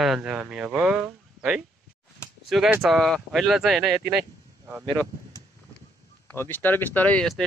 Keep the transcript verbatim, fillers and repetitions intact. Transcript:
जान्छौँ हामी अब है। सो गाइस, अहिलेलाई चाहिँ होइन यति नै। मेरो बिस्तारै बिस्तारै यस्तै।